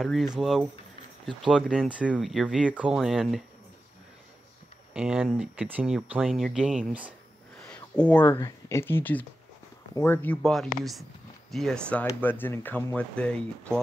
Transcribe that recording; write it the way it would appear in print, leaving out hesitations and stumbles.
Battery is low, just plug it into your vehicle and continue playing your games. Or if you bought a used DSi but didn't come with a plug.